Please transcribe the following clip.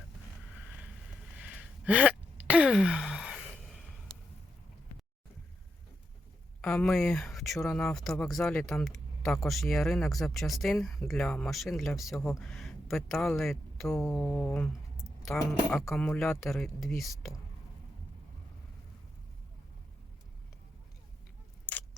А ми вчора на автовокзалі, там також є ринок запчастин для машин, для всього. Питали, то там акумулятори 200.